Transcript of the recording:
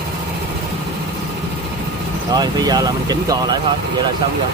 Rồi bây giờ là mình chỉnh cò lại thôi, vậy là xong rồi.